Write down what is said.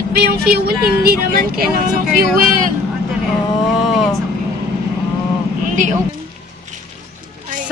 Yung fuel, hindi naman kailangan ng fuel. Oh. Hindi okay.